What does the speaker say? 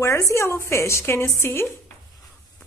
Where's yellow fish? Can you see?